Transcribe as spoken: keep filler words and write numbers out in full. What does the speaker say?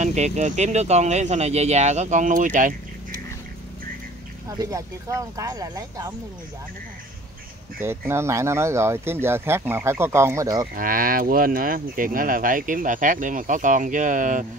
Anh Kiệt kiếm đứa con để sau này về già có con nuôi trời. Thôi bây giờ chỉ có một cái là lấy cho ổng thêm người vợ nữa thôi. Kiệt nó nãy nó nói rồi, kiếm vợ khác mà phải có con mới được. À quên nữa, Kiệt nói là phải kiếm bà khác để mà có con chứ. Ừ.